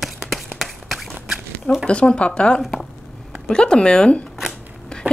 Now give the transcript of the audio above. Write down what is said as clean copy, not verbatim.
Oh, this one popped out. We got the moon.